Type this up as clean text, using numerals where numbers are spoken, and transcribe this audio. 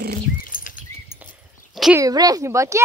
Ce vrei, bachete?